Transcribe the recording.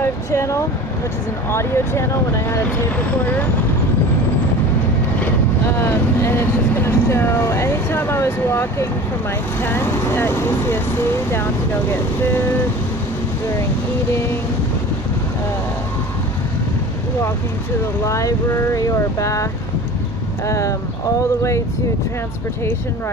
Channel, which is an audio channel when I had a tape recorder. And it's just going to show anytime I was walking from my tent at UCSC down to go get food, during eating, walking to the library or back, all the way to transportation.